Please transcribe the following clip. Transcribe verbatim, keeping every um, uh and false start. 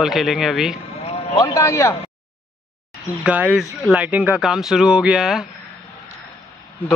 Ball खेलेंगे अभी। Ball कहाँ गया? गाइस लाइटिंग का काम शुरू हो गया है।